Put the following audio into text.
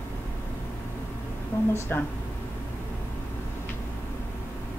Almost done.